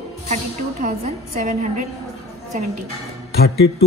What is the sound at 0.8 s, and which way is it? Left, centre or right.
Speech, right.